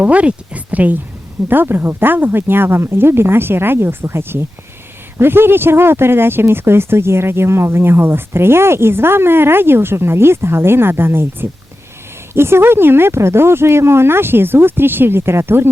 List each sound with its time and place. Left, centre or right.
0.0 s speech: centre